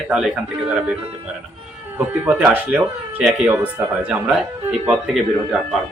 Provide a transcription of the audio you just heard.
তাহলে এখান থেকে তারা বের হতে পারে না। ভক্তিপথে আসলেও সে একই অবস্থা হয় যে আমরা এই পথ থেকে বের হতে আর পারবো।